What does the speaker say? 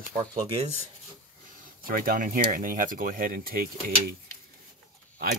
Spark plug is. It's right down in here, and then you have to go ahead and take a. I